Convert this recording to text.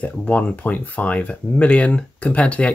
1.5 million compared to the